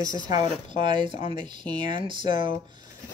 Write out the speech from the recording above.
This is how it applies on the hand. So